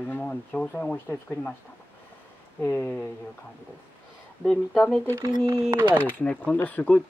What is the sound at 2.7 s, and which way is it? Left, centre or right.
Speech, centre.